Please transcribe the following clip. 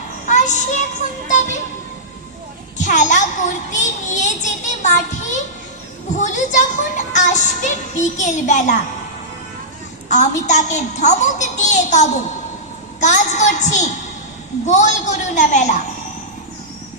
আসি এখন তবে। খেলা করতে নিয়ে যেতে মাঠে ভোলু যখন আসবে বিকেল বেলা, আমি তাকে ধমক দিয়ে কব, কাজ করছি, গোল করো না মেলা।